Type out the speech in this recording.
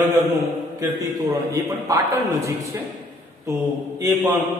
નગરનું કીર્તિ તોરણ એ પણ પાટણ નજીક છે, તો એ પણ.